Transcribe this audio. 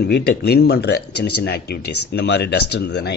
வீட்டை க்ளீன் பண்ணுற சின்ன சின்ன ஆக்டிவிட்டீஸ், இந்த மாதிரி டஸ்ட் இருந்ததுன்னா.